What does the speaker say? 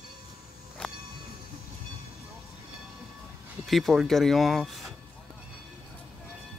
The people are getting off.